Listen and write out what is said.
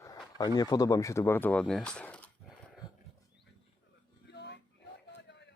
Ale nie podoba mi się tu, bardzo ładnie jest.